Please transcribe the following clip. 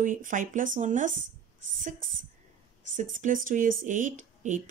5 plus 1 is 6, 6 plus 2 is 8, 8.